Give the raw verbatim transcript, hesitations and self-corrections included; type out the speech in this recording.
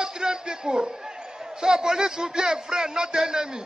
Train people. So police will be a friend, not enemy.